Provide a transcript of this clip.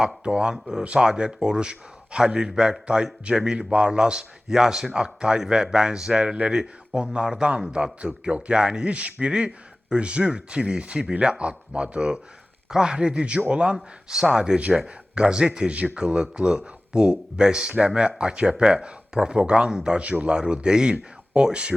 Akdoğan, Saadet Oruç, Halil Berktay, Cemil Barlas, Yasin Aktay ve benzerleri, onlardan da tık yok. Yani hiçbiri özür tweet'i bile atmadı. Kahredici olan sadece gazeteci kılıklı bu besleme AKP propagandacıları değil, o